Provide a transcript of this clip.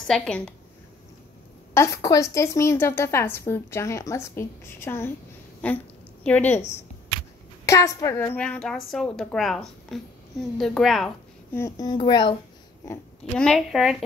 Second. Of course, this means that the fast food giant must be trying. And here it is. Casper around also the growl. The growl. Growl. You may heard.